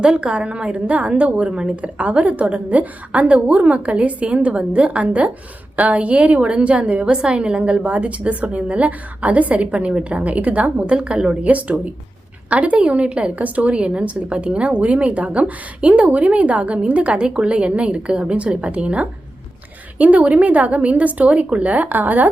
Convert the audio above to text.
முதல் காரணமாக இருந்த அந்த ஒரு மனிதர், அவரை தொடர்ந்து அந்த ஊர் மக்களே சேர்ந்து வந்து அந்த ஏரி உடைஞ்ச அந்த விவசாய நிலங்கள் பாதிச்சது சொல்லியிருந்தால அதை சரி பண்ணி விடுறாங்க. இதுதான் முதல் கல்லுடைய ஸ்டோரி. அடுத்த யூனிட்ல இருக்க ஸ்டோரி என்னன்னு சொல்லி பார்த்தீங்கன்னா உரிமை தாகம். இந்த உரிமை தாகம் இந்த கதைக்குள்ள என்ன இருக்கு அப்படின்னு சொல்லி பார்த்தீங்கன்னா, இந்த உரிமை தாகம் இந்த ஸ்டோரிக்குள்ள, அதாவது